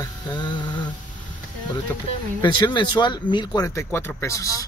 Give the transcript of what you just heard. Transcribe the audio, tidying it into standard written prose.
Boleto, pensión mensual, 1,044 pesos.